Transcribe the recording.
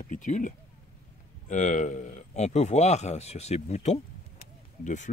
Capitule, on peut voir sur ces boutons de fleurs.